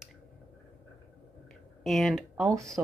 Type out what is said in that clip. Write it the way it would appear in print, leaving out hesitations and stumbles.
And also